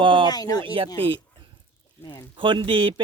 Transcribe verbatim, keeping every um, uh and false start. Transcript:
ปอปุยติ แม่น คนดี